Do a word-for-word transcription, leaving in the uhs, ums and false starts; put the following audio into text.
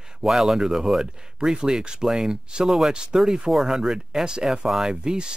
While under the hood, briefly explain Silhouette's thirty-four hundred S F I V